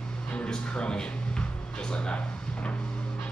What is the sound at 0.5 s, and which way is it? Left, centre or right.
A man's voice, left.